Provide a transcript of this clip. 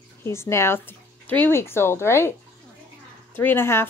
He's now 3 weeks old, right? 3.5.